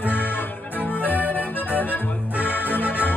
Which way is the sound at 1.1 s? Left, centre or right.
Right.